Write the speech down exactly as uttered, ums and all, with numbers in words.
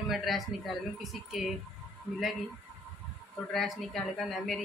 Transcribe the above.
मैं ड्रेस निकाल लूँ, किसी के मिलेगी तो ड्रेस निकाल कर ना मेरी।